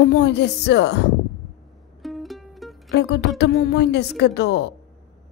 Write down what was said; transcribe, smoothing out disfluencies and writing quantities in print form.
重いです。これとても重いんですけど。